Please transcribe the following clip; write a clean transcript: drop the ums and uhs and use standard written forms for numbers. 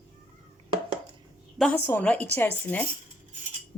Daha sonra içerisine